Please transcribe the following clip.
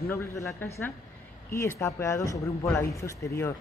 Nobles de la casa y está apoyado sobre un voladizo exterior.